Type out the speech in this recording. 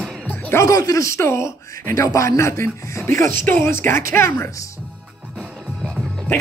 Don't go to the store and don't buy nothing because stores got cameras. They